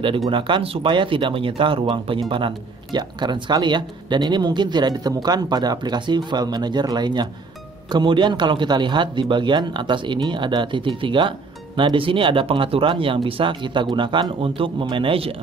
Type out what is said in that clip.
Tidak digunakan supaya tidak menyita ruang penyimpanan. Ya, keren sekali ya. Dan ini mungkin tidak ditemukan pada aplikasi file manager lainnya. Kemudian kalau kita lihat di bagian atas ini ada titik tiga. Nah, di sini ada pengaturan yang bisa kita gunakan untuk memanage.